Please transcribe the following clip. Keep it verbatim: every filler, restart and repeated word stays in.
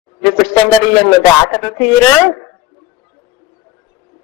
Is there somebody in the back of the theater?